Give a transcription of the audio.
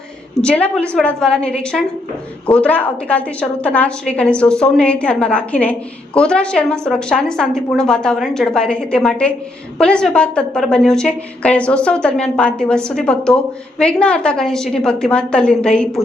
જિલ્લા પોલીસ વડા દ્વારા નિરીક્ષણ. ગોધરા. આવતીકાલથી શરૂ થનાર શ્રી ગણેશોત્સવને ધ્યાનમાં રાખીને ગોધરા શહેરમાં સુરક્ષા અને શાંતિપૂર્ણ વાતાવરણ જળવાઈ રહે તે માટે પોલીસ વિભાગ તત્પર બન્યો છે. ગણેશોત્સવ દરમિયાન 5 દિવસ સુધી ભક્તો વિઘ્નહર્તા ગણેશજીની ભક્તિમાં તલ્લીન રહી.